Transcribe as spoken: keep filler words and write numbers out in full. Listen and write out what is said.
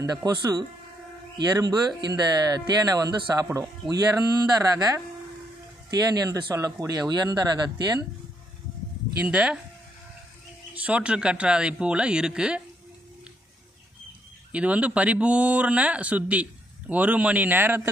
இந்த கொசு எறும்பு இந்த தேனை வந்து சாப்பிடும். உயர்ந்த ரக தேன் என்று சொல்லக்கூடிய உயர்ந்த ரக தேன் இந்த சோற்றுக்கற்றாழை பூவில் இருக்குது. இது வந்து பரிபூர்ண சுத்தி. ஒரு மணி நேரத்துக்கு.